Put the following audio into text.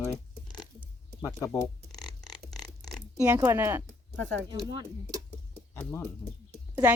เอ้ยมักกะบก อีหยังคนนั้น ภาษาอังกฤษ อัลมอนด์ ภาษา